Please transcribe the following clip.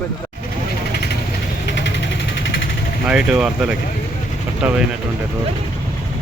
Night వరదలకి కట్టపోయినటువంటి road.